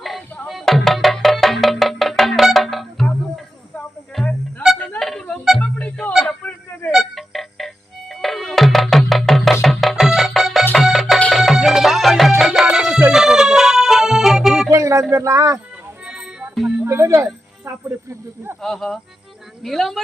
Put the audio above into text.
சாப்பிடுங்க. ரசம் தான் எனக்கு ரொம்ப பிடிக்கும். எப்படி இருந்தது? எங்க மாமா என் கையாலே செய்ய போடுங்க. போனீங்களா அது மாதிரிலாம்? என்னங்க, சாப்பாடு எப்படி இருந்தது? ஆஹா, நீலாம்பரி.